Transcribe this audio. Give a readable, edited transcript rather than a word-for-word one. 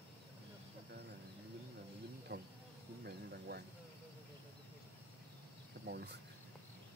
Cái này nó dính là nó dính thuần, dính miệng đàng hoàng. Cái mồi.